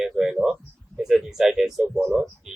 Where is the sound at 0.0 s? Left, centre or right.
Centre.